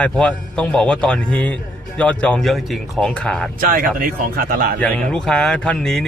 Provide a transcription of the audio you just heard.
เพราะว่าต้องบอกว่าตอนนี้ยอดจองเยอะจริงของขาด ใช่ครับ ตอนนี้ของขาดตลาดเลย อย่าง ครับ ลูกค้าท่านนี้